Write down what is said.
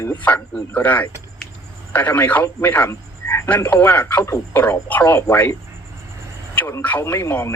รือฝั่งอื่นก็ได้ แต่ทำไมเขาไม่ทำนั่นเพราะว่าเขาถูกกรอบครอบไว้ จนเขาไม่มอง